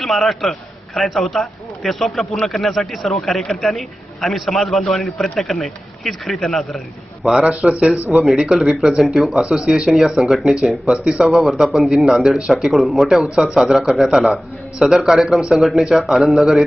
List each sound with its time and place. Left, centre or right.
0.0 s a man's voice: centre
7.2 s a man's voice: centre
8.1 s a man's voice: centre
9.4 s a man's voice: centre
10.2 s a man's voice: centre